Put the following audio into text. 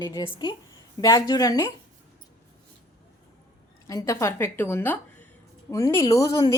ఈ డ్రెస్కి. బ్యాక్ చూడండి ఎంత పర్ఫెక్ట్గా ఉందో. ఉంది, లూజ్ ఉంది.